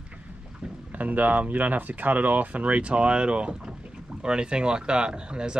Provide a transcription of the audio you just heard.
And you don't have to cut it off and retie it or anything like that. And there's